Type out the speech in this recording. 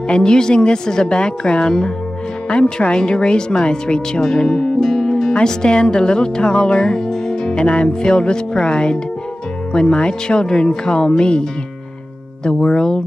And using this as a background, I'm trying to raise my three children. I stand a little taller, and I'm filled with pride when my children call me the world.